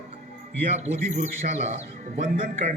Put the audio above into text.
या बोधिवृक्षाला वंदन करण्यात.